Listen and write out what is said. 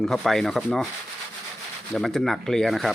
เข้าไปนะครับเนาะ เดี๋ยวมันจะหนักเรือนะครับ